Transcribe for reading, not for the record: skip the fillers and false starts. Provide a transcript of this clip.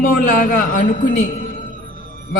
లాగా అనుకుని.